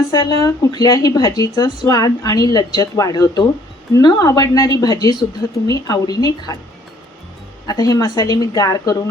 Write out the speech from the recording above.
मसाला कुठल्याही भाजीचा स्वाद आणि लज्जत वाढवतो. न आवडणारी भाजीसुद्धा तुम्ही आवडीने खाल. आता हे मसाले मी गार करून.